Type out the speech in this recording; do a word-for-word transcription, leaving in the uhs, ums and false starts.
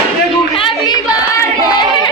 Happy birthday.